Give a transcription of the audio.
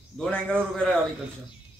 दोन अँगलवर उभे राहा अलीकडच्या.